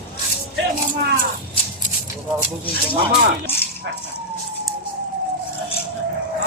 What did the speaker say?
মামা।